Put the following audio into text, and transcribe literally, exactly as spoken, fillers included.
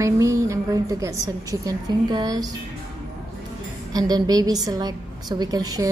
My main, I'm going to get some chicken fingers and then baby select so we can share.